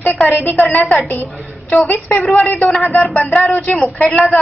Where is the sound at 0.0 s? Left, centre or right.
Left.